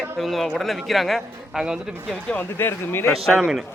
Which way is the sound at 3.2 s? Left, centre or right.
Centre.